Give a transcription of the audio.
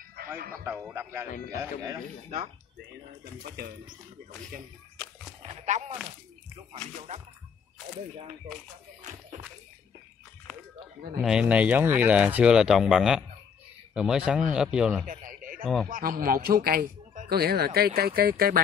Mới bắt đầu đâm ra được rễ đó. Đó. Rễ nó đâm quá trời nè, họng chân. Nó trống á, lúc mà đi vô đất. Này giống như là xưa là trồng bằng á, rồi mới sắn ốp vô nè, đúng không? Không, một số cây, có nghĩa là cái.